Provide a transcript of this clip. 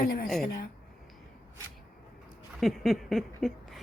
Mesela.